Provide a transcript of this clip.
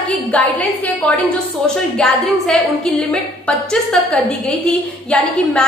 की गाइडलाइंस के अकॉर्डिंग जो सोशल गैदरिंग्स है उनकी लिमिट 25 तक कर दी गई थी, यानी कि।